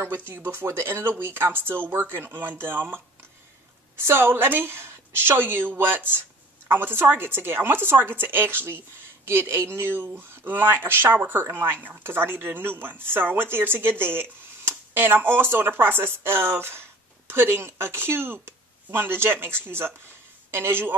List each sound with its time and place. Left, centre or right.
0.0 s speech: right
4.0 s speech: right